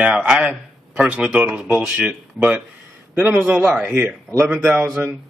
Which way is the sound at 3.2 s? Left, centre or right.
Right.